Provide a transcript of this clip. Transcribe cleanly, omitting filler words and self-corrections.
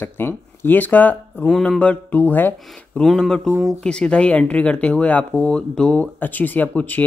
सकते हैं। ये इसका रूम नंबर 2 है। रूम नंबर 2 की सीधा ही एंट्री करते हुए आपको दो अच्छी सी आपको चेयर।